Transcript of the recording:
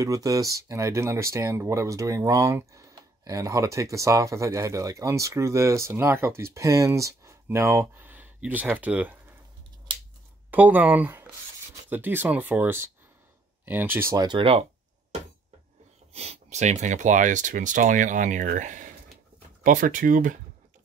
With this, and I didn't understand what I was doing wrong and how to take this off. I thought I had to like unscrew this and knock out these pins. No, you just have to pull down the decent amount of force and she slides right out. Same thing applies to installing it on your buffer tube.